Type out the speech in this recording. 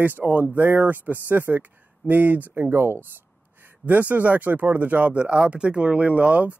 Based on their specific needs and goals. This is actually part of the job that I particularly love.